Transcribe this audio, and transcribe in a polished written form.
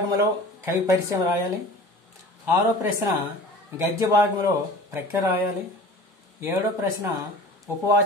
భాగంలో కవి పరిచయం రాయాలి. ఆరో ప్రశ్న గద్య భాగంలో ప్రక్రియ రాయాలి. ఏడో ప్రశ్న ఉపవాచ.